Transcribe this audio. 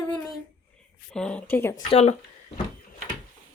হ্যাঁ ঠিক আছে, চলো।